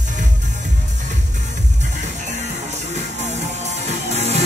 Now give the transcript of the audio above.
(no speech)